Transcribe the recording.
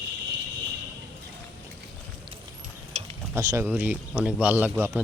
আশা করি অনেক ভালো লাগবে আপনাদের।